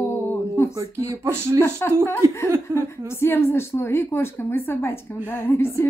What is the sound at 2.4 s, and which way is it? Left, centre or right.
Speech, right.